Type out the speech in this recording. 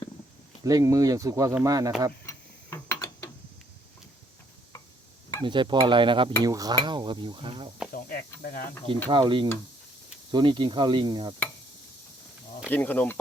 เร่งมืออย่างสุดความสามารถนะครับ ไม่ใช่เพราะอะไรนะครับ หิวข้าวครับหิวข้าว สองแอกได้งาน กินข้าวลิงส่วนนี้กินข้าวลิงครับ กินขนม